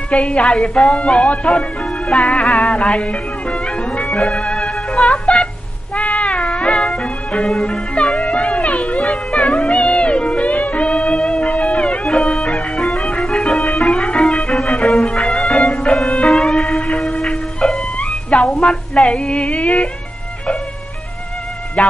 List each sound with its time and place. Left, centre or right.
0.1 s a woman's voice: centre
3.5 s music: centre
21.8 s a woman's voice: left